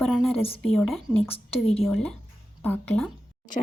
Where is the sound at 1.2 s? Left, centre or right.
Centre.